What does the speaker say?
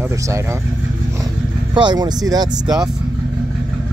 Other side, huh? Probably want to see that stuff.